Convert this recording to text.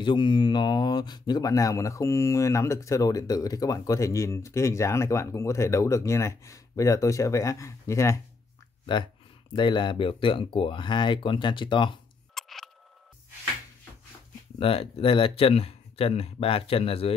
Dung nó, những các bạn nào mà nó không nắm được sơ đồ điện tử thì các bạn có thể nhìn cái hình dáng này, các bạn cũng có thể đấu được như này. Bây giờ tôi sẽ vẽ như thế này. Đây, đây là biểu tượng của hai con transistor. Đây là chân, chân này, ba chân ở dưới.